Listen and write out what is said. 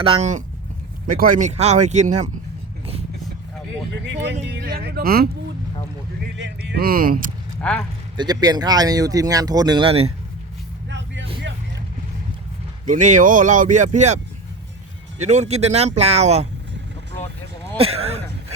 ดังไม่ค่อยมีข้าวให้กินครับ อยู่นี่เลี้ยงดีเลย อืม อยู่นี่เลี้ยงดี อืม ฮะ เดี๋ยวจะเปลี่ยนค่ายมาอยู่ทีมงานโทรหนึ่งแล้วนี่ ดูนี่โอ้เหล้าเบียร์เพียบ อยู่นู่นกินแต่น้ำเปล่าอ่ะ ปลดแอลกอฮอล์นู่นน่ะ